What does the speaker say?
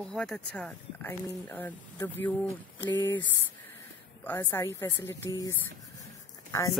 बहुत अच्छा, I mean the view, place, सारी फैसिलिटीज।